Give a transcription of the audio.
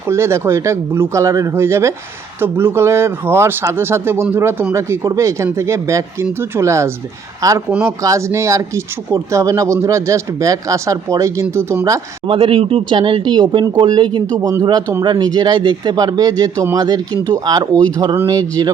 করলে দেখো এটা ব্লু কালারের হয়ে যাবে। তো ব্লু কালারের হওয়ার সাথে সাথে বন্ধুরা তোমরা কি করবে, এখান থেকে ব্যাক কিন্তু চলে আসবে। আর কোনো কাজ নেই, আর কিচ্ছু করতে হবে না বন্ধুরা। জাস্ট ব্যাক আসার পরেই কিন্তু তোমরা তোমাদের ইউটিউব চ্যানেলটি ওপেন করলেই কিন্তু বন্ধুরা তোমরা নিজেরাই দেখতে পারবে যে তোমাদের কিন্তু আর ওই ধরনের যেরকম।